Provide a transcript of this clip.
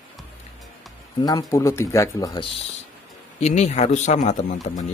63 kHz. Ini harus sama teman-teman.